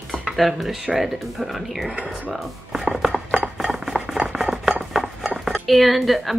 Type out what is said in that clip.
That I'm gonna shred and put on here as well. And I'm